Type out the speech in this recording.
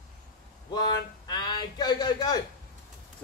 1, and go, go, go.